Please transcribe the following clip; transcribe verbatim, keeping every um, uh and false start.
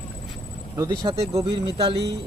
নদীর সাথে গভীর মিতালি।